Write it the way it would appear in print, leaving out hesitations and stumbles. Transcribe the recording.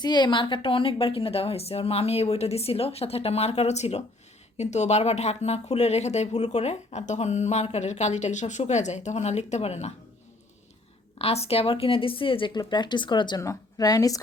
এই মার্কারটা অনেকবার কিনে দেওয়া হয়েছে। ওর মামি এই বইটা দিছিল, সাথে একটা মার্কারও ছিল, কিন্তু ও বারবার ঢাকনা খুলে রেখে দেয় ভুল করে, আর তখন মার্কারের কালি টালি সব শুকায় যায়, তখন আর লিখতে পারে না। আজকে আবার কিনে দিচ্ছি যেগুলো প্র্যাকটিস করার জন্য। রায়ান।